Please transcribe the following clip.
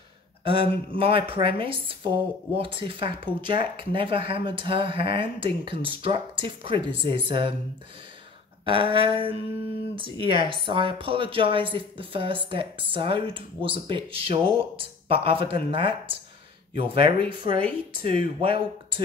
My premise for What If Applejack Never Hammered Her Hand in Constructive Criticism. And yes, I apologise if the first episode was a bit short, but other than that, you're very free to